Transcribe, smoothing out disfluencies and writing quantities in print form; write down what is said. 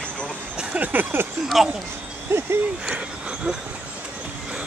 No.